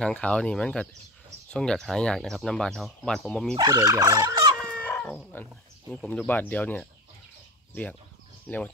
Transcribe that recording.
หางขาวนี่มันก็ ช่วงอยากหายากนะครับ นำบ้านเฮา บ้านผมบ่มีผู้ใดเลี้ยงนะครับ เอ้า อันนี้ผมอยู่บ้านเดียวเนี่ย เลี้ยงไว้